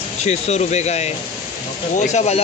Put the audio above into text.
600 रुपये का है। वो सब अलग।